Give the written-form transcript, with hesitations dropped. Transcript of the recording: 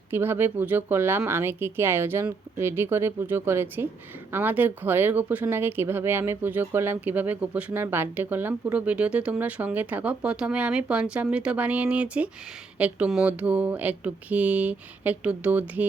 কিভাবে পুজো করলাম, আমি কী কী আয়োজন রেডি করে পুজো করেছি, আমাদের ঘরের গোপুসোনাকে কীভাবে আমি পুজো করলাম, কীভাবে গোপুসোনার বার্থডে করলাম, পুরো ভিডিওতে তোমরা সঙ্গে থাকো। প্রথমে আমি পঞ্চামৃত বানিয়ে নিয়েছি, একটু মধু, একটু ঘি, একটু দধি।